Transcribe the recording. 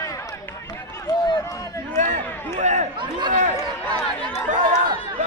Due, due, due!